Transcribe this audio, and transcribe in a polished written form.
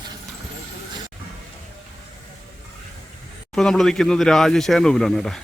ഇപ്പോൾ നമ്മൾ നിൽക്കുന്നത് രാജശേഖരൻ റൂമിലാണ് കേട്ടോ.